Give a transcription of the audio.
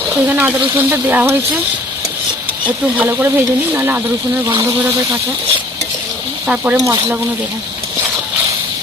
তো এখানে আদা রসুনটা দেওয়া হয়েছে, একটু ভালো করে ভেজে নিই, নাহলে আদা রসুনের গন্ধ বেরোবে কাঁচা। তারপরে মশলাগুলো দেবো।